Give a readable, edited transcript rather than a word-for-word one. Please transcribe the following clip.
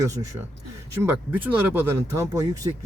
Şu an. Şimdi bak, bütün arabaların tampon yüksekliği.